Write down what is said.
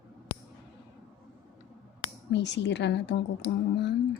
May sira na tong kuko mo, ma'am.